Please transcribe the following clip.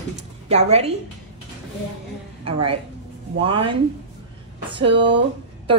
Y'all ready? Yeah. All right. 1, 2, 3.